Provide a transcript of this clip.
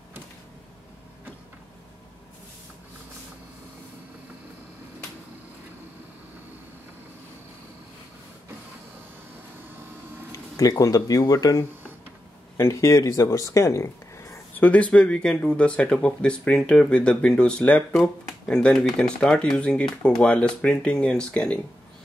Click on the view button, and here is our scanning. So this way we can do the setup of this printer with the Windows laptop, and then we can start using it for wireless printing and scanning.